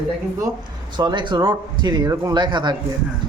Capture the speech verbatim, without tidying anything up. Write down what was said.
এটা কিন্তু সলেক্স root three এরকম লেখা থাকবে। হ্যাঁ।